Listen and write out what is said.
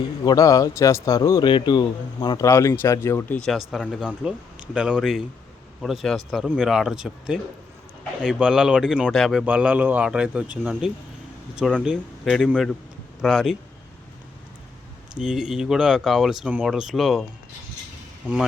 కూడా చేస్తారు. రేటు మన ట్రావెలింగ్ ఛార్జ్ ఒకటి చేస్తారండి. దాంట్లో డెలివరీ కూడా చేస్తారు మీరు ఆర్డర్ చెప్తే. ఈ బల్లాల వాటికి 150 బల్లాలు ఆర్డర్ అయితే వచ్చిందండి. చూడండి, రెడీమేడ్ ప్రారీ ఇవి కూడా కావాల్సిన మోడల్స్లో ఉన్నాయి.